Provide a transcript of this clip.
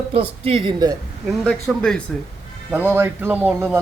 പ്രസ്റ്റീജിന്റെ induction base, നല്ല റേറ്റുള്ള model.